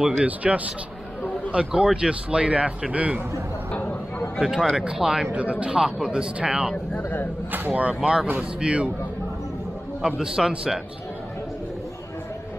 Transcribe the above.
It is just a gorgeous late afternoon to try to climb to the top of this town for a marvelous view of the sunset.